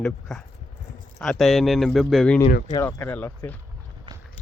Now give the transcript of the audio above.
ડબકા. આ તો એને બે બે વીણીનો ફેળો કરેલો છે.